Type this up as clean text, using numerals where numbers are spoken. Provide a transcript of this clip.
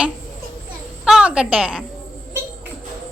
നോക്കട്ടെ.